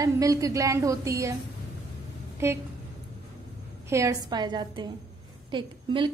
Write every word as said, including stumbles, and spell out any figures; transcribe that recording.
Milk gland होती है, ठीक, हेयर्स पाए जाते हैं, ठीक। मिल्क।